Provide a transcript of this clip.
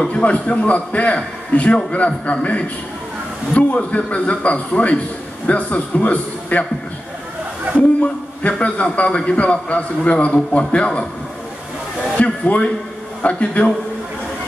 Aqui nós temos até, geograficamente, duas representações dessas duas épocas. Uma representada aqui pela Praça Governador Portela, que foi a que deu